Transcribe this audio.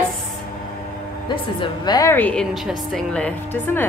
This is a very interesting lift, isn't it?